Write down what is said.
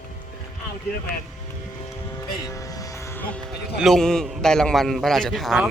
เอาทีละแผ่น นี่ ลุงอายุเท่าไหร่ ลุงได้รางวัลพระราชทาน